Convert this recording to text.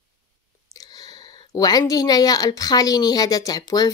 وعندي هنايا ال praliné هذا تاع Point.